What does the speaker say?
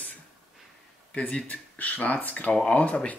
Der sieht schwarz-grau aus, aber ich